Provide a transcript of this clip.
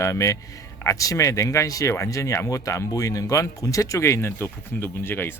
다음에 아침에 냉간시에 완전히 아무것도 안 보이는 건 본체 쪽에 있는 또 부품도 문제가 있어.